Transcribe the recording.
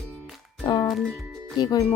ତ কি কইমু।